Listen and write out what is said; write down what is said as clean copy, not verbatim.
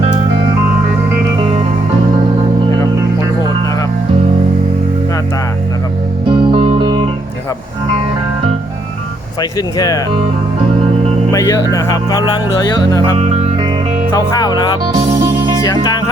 นะครับโหดๆนะครับ หน้าตานะครับ นะครับ ไฟขึ้นแค่ ไม่เยอะนะครับกำลังเหลือเยอะนะครับ คร่าวๆนะครับ เสียงกลาง